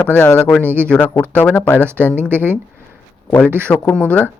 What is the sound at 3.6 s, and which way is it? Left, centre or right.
Speech, centre.